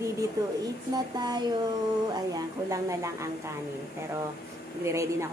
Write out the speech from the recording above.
Ready to eat na tayo. Ayan, kulang na lang ang kanin. Pero, ready na ako.